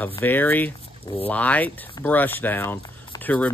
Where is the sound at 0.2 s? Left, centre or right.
Centre.